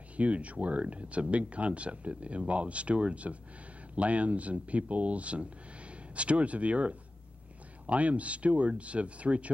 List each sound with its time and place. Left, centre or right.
0.2 s speech: right